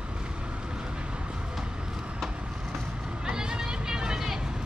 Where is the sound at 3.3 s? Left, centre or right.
Centre.